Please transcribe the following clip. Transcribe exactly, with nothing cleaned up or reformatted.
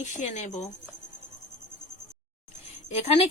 মিশিয়ে নেব। এখানে।